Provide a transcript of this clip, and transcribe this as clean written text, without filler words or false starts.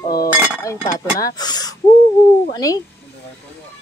Oh, ay, pato na. Woohoo! Ani?